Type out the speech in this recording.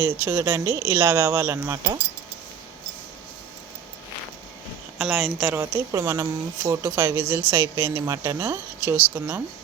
చూడండి, ఇలా కావాలన్నమాట. అలా అయిన తర్వాత ఇప్పుడు మనం 4 to 5 whistles అయిపోయింది మటన్, చూసుకుందాం.